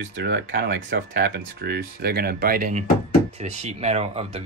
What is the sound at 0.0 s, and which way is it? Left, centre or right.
Speech, right.